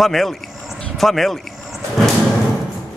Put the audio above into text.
Fameli. Fameli.